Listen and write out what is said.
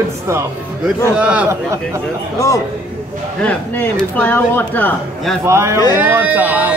Good stuff. Good stuff. Go. Name Fire Water. Yes. Fire water.